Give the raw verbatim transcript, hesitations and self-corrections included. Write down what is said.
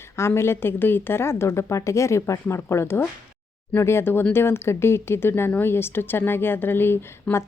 ಆಮೇಲೆ ತೆಗೆದು ಈ ಥರ ದೊಡ್ಡ ಪಾಟಿಗೆ ರಿಪಾಟ್ ಮಾಡ್ಕೊಳ್ಳೋದು. ನೋಡಿ, ಅದು ಒಂದೇ ಒಂದು ಕಡ್ಡಿ ಇಟ್ಟಿದ್ದು ನಾನು ಎಷ್ಟು ಚೆನ್ನಾಗಿ ಅದರಲ್ಲಿ. ಮತ್ತೆ.